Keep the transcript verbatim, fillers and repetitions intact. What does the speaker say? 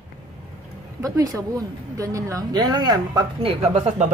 Ba't may sabon? Ganyan lang? Ganyan lang yan. Pap, hindi, basta.